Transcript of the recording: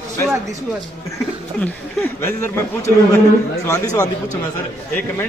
वैसे सर मैं पूछ लूंगा, स्वांदी स्वांदी पूछूंगा सर, एक कमेंट।